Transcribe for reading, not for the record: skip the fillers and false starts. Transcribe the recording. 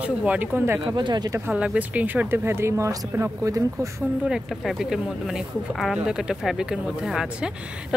Bodycon দেখাবো, যার যেটা ভালো লাগবে স্ক্রিনশট দিয়ে ভাইদের হোয়াটসঅ্যাপে নক করে দেবেন। খুব সুন্দর একটা ফ্যাব্রিকের মধ্যে, মানে খুব আরামদায়ক একটা ফ্যাব্রিকের মধ্যে আছে। এটা।